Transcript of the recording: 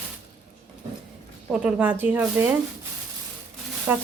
পটল ভাজি হবে।